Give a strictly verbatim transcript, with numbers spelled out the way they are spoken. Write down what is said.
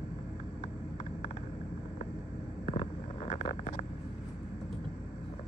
(no speech)